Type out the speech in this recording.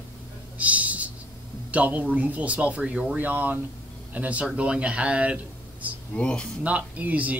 Double removal spell for Yorion, and then start going ahead. It's not easy.